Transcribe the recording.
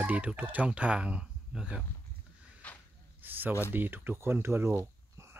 สดีทุกๆช่องทางนะครับ สวัสดีทุกๆคนทั่วโลก